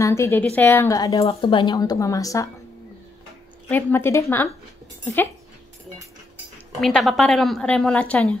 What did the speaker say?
Nanti jadi saya nggak ada waktu banyak untuk memasak. Mati deh, maaf. Oke? Minta papa remolacanya.